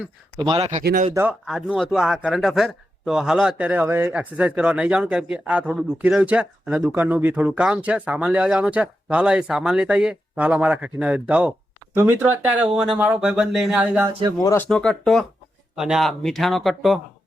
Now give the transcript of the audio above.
તો મારા ખાખીના યોદ્ધાઓ, આજનું હતું આ કરંટ અફેર. તો હાલો, અત્યારે હવે એક્સરસાઇઝ કરવા નહીં જવાનું, કેમ કે આ થોડું દુખી રહ્યું છે અને દુકાનનું બી થોડું કામ છે, સામાન લેવા જવાનું છે. તો હાલો, એ સામાન લેતા આવીએ. તો હાલો મારા ખાખીના યોદ્ધાઓ. તો મિત્રો, અત્યારે હું અને મારો ભાઈબંધ લઈને આવી ગયા છે મોરસનો કટ્ટો અને આ મીઠાનો કટ્ટો.